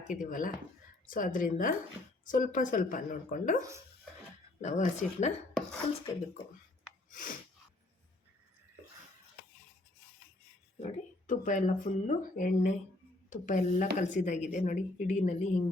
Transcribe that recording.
ಹಾಕಿದ್ದೀವಲ್ಲ, so ಅದರಿಂದ ಸ್ವಲ್ಪ ಸ್ವಲ್ಪ ನೋಡಿಕೊಂಡು ನಾವು ಹಸಿಟ್ಟನ್ನ ಕಲಿಸ್ಕೋಬೇಕು. ನೋಡಿ, ತುಪ್ಪ ಎಲ್ಲ ಫುಲ್ಲು ಎಣ್ಣೆ ತುಪ್ಪ ಎಲ್ಲ ಕಲಸಿದಾಗಿದೆ. ನೋಡಿ, ಇಡೀನಲ್ಲಿ ಹಿಂಗೆ.